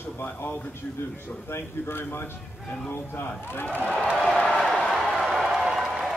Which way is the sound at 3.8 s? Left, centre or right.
Left.